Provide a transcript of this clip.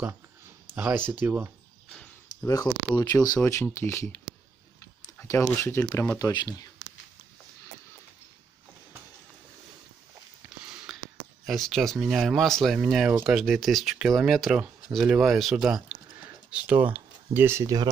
Гасит его. Выхлоп получился очень тихий. Хотя глушитель прямоточный. Я сейчас меняю масло, я меняю его каждые 1000 километров. Заливаю сюда 110 грамм.